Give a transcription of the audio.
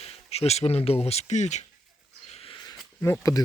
Щось вони довго спіють. Ну, подивимося.